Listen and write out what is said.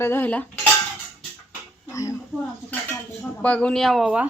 धुवायला बघून या बाबा.